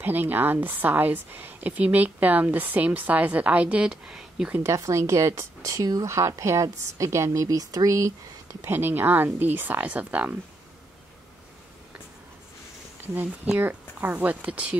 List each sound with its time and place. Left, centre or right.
0.0 s a woman's voice: right; by 4.5 s centre
4.6 s a woman's voice: right
5.7 s speech: right
6.0 s a woman's voice: right
8.6 s a woman's voice: right
13.6 s a woman's voice: right